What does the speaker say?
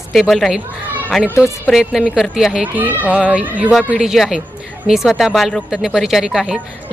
Stable राहील आणि तोच प्रयत्न मी करते आहे की युवा पिढी जी आहे, मी स्वतः बालरोगतज्ञ परिचारिका आहे.